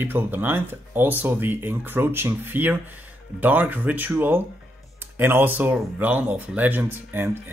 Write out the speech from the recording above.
April the 9th, also the Encroaching Fear, Dark Ritual, and also Realm of Legends and